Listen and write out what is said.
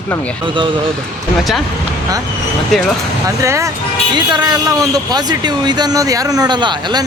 ನಮಗೆ. ಹೌದೌದು ಹೌದು. ಮಚ್ಚ? ಹಾ? ಮತ್ತೆ ಹೇಳು. ಅಂದ್ರೆ ಈ ತರ ಎಲ್ಲ ಒಂದು ಪಾಸಿಟಿವ್ ಇದನ್ನೋದು ಯಾರು ನೋಡಲ್ಲ ಎಲ್ಲ.